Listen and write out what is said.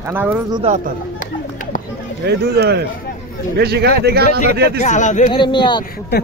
কানা গরু জুতা আতার। এই দুজনের বেশি খায় দেখে আলাদা দিয়ে দিচ্ছি। আলাদা।